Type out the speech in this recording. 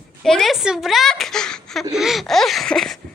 Enes, bırak.